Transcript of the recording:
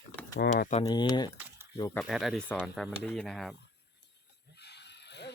ก็ตอนนี้อยู่กับแอดอดิสรแฟมิลี่นะครับ